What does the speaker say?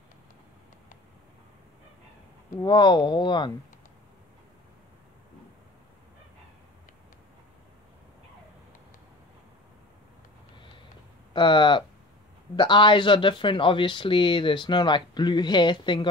Whoa, hold on. The eyes are different, obviously. There's no like blue hair thing.